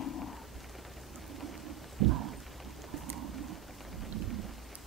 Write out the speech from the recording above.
(no speech)